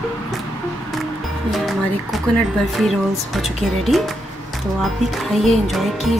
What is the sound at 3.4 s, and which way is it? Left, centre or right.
Music, centre.